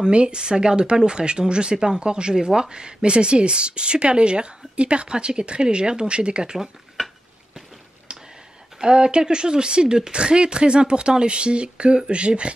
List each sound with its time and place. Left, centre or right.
0.0 s speech: right
8.1 s a sound: right
8.8 s speech: right